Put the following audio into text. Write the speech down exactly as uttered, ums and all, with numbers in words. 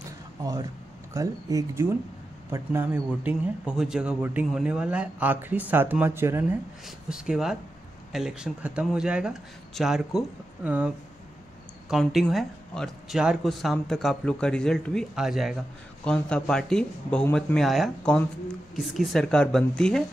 और कल एक जून पटना में वोटिंग है, बहुत जगह वोटिंग होने वाला है। आखिरी सातवां चरण है, उसके बाद इलेक्शन ख़त्म हो जाएगा। चार को काउंटिंग है और चार को शाम तक आप लोग का रिजल्ट भी आ जाएगा, कौन सा पार्टी बहुमत में आया, कौन किसकी सरकार बनती है।